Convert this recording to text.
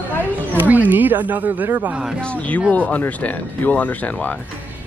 We need another litter box. You will understand. You will understand why.